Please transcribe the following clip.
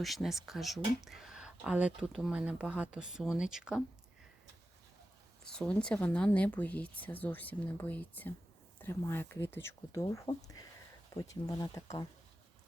Не скажу, але тут у мене багато сонечка. Сонця вона не боїться, зовсім не боїться. Тримає квіточку довго, потім вона така.